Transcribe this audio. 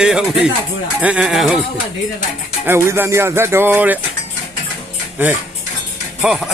ဟုတ်ပြီ။အဲဟုတ်ပြီ။အဲဝေသန္တရာဇတ်တော်တဲ့။အဲဟော။